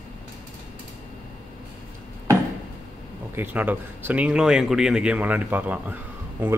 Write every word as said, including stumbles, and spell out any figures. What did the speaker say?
Okay, it's not. So நீங்களும் என் கூடயே இந்த கேம் விளாண்டு பார்க்கலாம். உங்களுக்கு.